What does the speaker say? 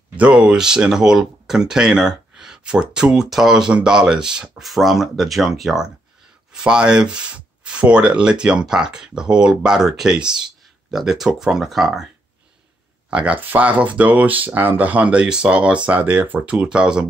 Those in the whole container for $2,000 from the junkyard. 5 Ford lithium pack, the whole battery case that they took from the car. I got 5 of those and the Honda you saw outside there for 2,000.